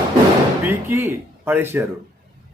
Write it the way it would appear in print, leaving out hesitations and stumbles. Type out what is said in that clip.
పీకి పడేశారు.